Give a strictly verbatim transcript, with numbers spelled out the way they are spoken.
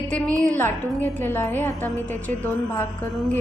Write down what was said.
ते मी लाटून घेतलेलं आहे. आता मी त्याचे दोन भाग करून घे.